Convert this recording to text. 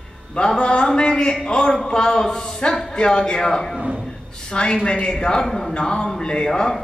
बाबा मैंने और पाओ सब त्यागया, साईं मैंने दारू नाम लिया।